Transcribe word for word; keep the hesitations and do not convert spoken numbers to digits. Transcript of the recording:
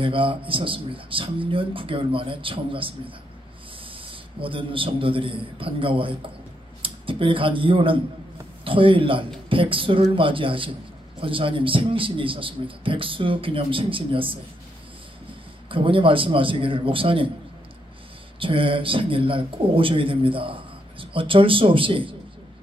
가 있었습니다. 삼 년 구 개월 만에 처음 갔습니다. 모든 성도들이 반가워했고 특별히 간 이유는 토요일 날 백수를 맞이하신 권사님 생신이 있었습니다. 백수 기념 생신이었어요. 그분이 말씀하시기를 목사님, 제 생일날 꼭 오셔야 됩니다. 그래서 어쩔 수 없이.